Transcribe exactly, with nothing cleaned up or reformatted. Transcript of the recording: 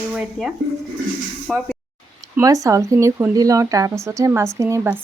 এতিয়া মই মই চাউলখিনি খুন্দি লওঁ, তাৰপাছতহে মাছখিনি বাছি।